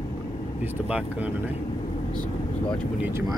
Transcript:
Vista bacana, né? Os lotes bonitos demais.